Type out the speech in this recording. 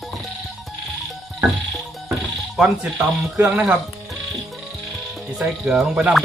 ก่อนสิตำเครื่องนะครับ สิใส่เกลือลงไปนำ